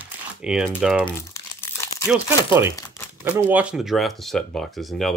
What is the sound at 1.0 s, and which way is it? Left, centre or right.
Crumpling, centre.